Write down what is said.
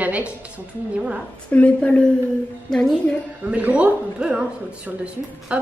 Avec, qui sont tout mignons là. On met pas le dernier, non? On met le gros, on peut, hein, sur le dessus. Hop.